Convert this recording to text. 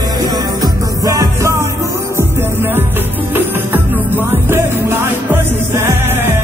That's right. Per un like poi ci sei.